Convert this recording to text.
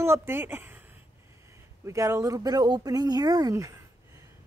Update. We got a little bit of opening here and